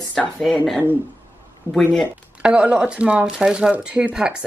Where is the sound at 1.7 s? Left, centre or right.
Right.